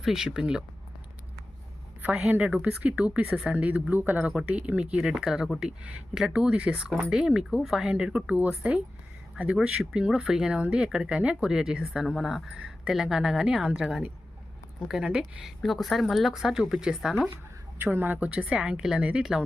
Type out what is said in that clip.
Free షిప్పింగ్లో. 500 రూపీస్కి two pieces అండి. ఇది బ్లూ కలర్ ఒకటి, మీకు ఈ రెడ్ కలర్ ఒకటి, ఇట్లా టూ తీసేసుకోండి. మీకు 500కు టూ వస్తాయి. అది కూడా షిప్పింగ్ కూడా ఫ్రీగానే ఉంది. ఎక్కడికైనా కొరియర్ చేసేస్తాను, మన తెలంగాణ కానీ ఆంధ్ర కానీ. ఓకేనండి. మీకు ఒకసారి మళ్ళీ ఒకసారి చూపించేస్తాను చూడండి. మనకు వచ్చేసి యాంకిల్ అనేది ఇట్లా.